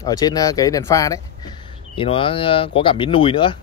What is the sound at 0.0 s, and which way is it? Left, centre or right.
Speech, centre.